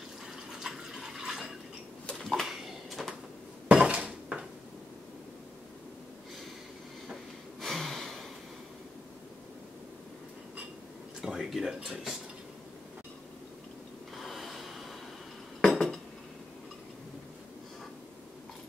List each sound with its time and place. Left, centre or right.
0.5 s water: centre
2.2 s a sound: centre
3.6 s dishes: centre
7.6 s a sound: centre
11.1 s speech: centre
14.1 s snort: centre
15.6 s cutlery: centre